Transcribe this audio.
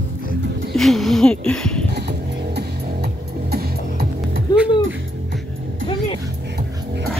Lulu, come here.